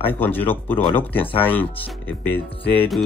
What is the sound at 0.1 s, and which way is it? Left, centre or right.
Speech, centre.